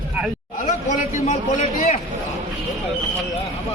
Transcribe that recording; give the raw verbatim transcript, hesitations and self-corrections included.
હાલો, quality માલ, quality.